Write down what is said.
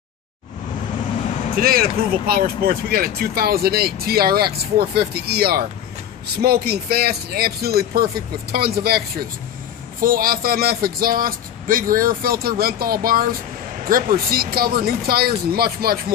Today at Approval Power Sports, we got a 2008 TRX 450ER. Smoking fast and absolutely perfect with tons of extras. Full FMF exhaust, big rear filter, Renthal bars, gripper seat cover, new tires, and much, much more.